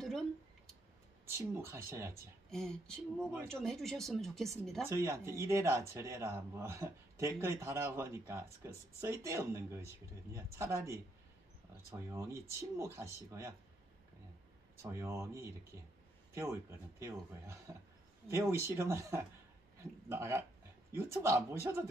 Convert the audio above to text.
들은 침묵하셔야죠. 예, 침묵을 좀 해주셨으면 좋겠습니다. 저희한테 이래라 저래라 뭐 댓글 달아보니까 쓸데없는 것이거든요. 차라리 조용히 침묵하시고요. 그냥 조용히 이렇게 배울 거는 배우고요. 배우기 싫으면 나가 유튜브 안 보셔도.